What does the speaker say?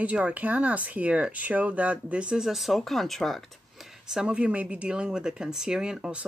Major Arcanas here show that this is a soul contract. Some of you may be dealing with a Cancerian, also.